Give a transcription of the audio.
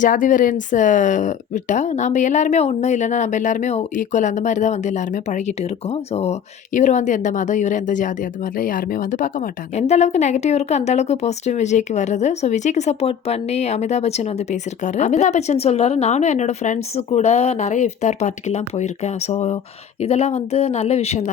ஜாதி வெறியன்ஸை விட்டால் நாம் எல்லாருமே ஒன்று, இல்லைன்னா நம்ம எல்லாருமே ஈக்குவல், அந்த மாதிரி தான் வந்து எல்லாருமே பழகிட்டு இருக்கோம். ஸோ இவர் வந்து எந்த மதம், இவர் எந்த ஜாதி, அது மாதிரிலாம் யாருமே வந்து பார்க்க மாட்டாங்க. எந்த அளவுக்கு நெகட்டிவ் இருக்கோ அந்த அளவுக்கு பாசிட்டிவ் விஜய்க்கு வருது. ஸோ விஜய்க்கு சப்போர்ட் பண்ணி அமிதாப் பச்சன் வந்து பேசியிருக்காரு. அமிதாப் பச்சன் சொல்கிறாரு, நானும் என்னோட ஃப்ரெண்ட்ஸு கூட நிறைய இஃப்தார் பார்ட்டிக்கெல்லாம் போயிருக்கேன். ஸோ இதெல்லாம் வந்து நல்ல விஷயம் தான்.